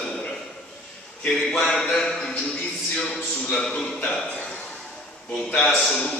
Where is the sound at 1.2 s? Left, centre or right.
Centre.